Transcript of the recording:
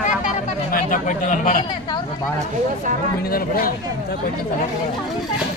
ಎಂತ ಕೊಟ್ಟಿಲ್ಲ ಅನ್ಬೇಡ. ಭಾಳ. ಬಿಡ. ಎಂತ ಕೊಟ್ಟಿಲ್ಲ.